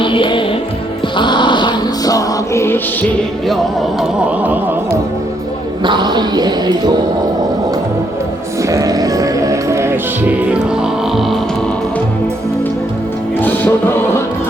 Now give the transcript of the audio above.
나의 반석이시며 나의 요새시라. 주는.